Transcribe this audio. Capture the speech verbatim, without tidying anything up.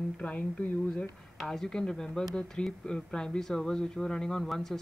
Trying to use it. As you can remember, the three uh, primary servers which were running on one system.